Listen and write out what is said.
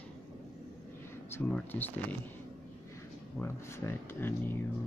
St. Martin's Day. Well fed and new.